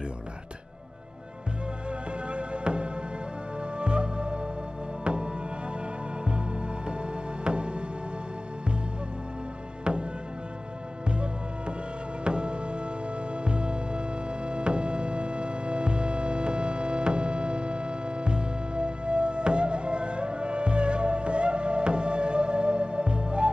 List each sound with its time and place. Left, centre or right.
1.9 s music: right
6.9 s music: right
9.9 s music: right
11.1 s music: right